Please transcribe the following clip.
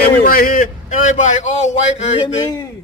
And we right here, everybody all white, everything.